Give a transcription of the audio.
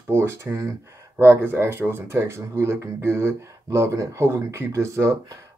Sports team, Rockets, Astros, and Texans. We looking good, loving it. Hope we can keep this up.